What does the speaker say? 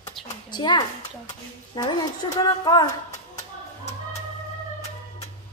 Chị à, là cái nhà cho nó coi.